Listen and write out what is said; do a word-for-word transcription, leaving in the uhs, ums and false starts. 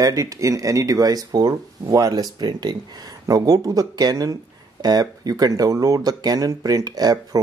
Add it in any device for wireless printing. Now go to the Canon app. You can download the Canon Print app from